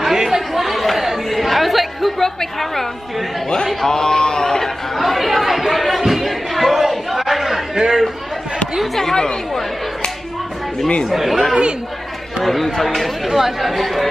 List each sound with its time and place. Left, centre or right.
0.0 s chatter: centre
2.2 s a woman's voice: centre
4.9 s chatter: centre
7.7 s chatter: centre
9.1 s speech: left
11.1 s speech: centre
12.4 s speech: centre